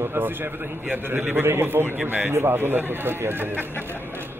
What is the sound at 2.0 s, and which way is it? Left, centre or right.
Speech, right.